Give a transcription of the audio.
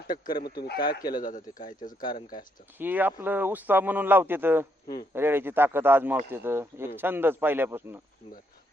टक्कर मग तुम्ही काय केलं जातं ते काय त्याचं कारण काय असतं? ही आपलं उत्साह म्हणून लावतेत, रेड्याची ताकद आजमावतेत, एक छंदच पहिल्यापासून. बरं.